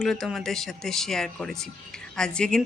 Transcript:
তোমাদের সাথে শেয়ার করেছি। আজকে কিন্তু।